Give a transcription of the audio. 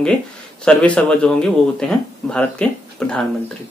होंगे, सर्वे सर्वा जो होंगे वो होते हैं भारत के प्रधानमंत्री।